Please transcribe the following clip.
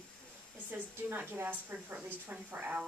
It says do not give aspirin for at least 24 hours.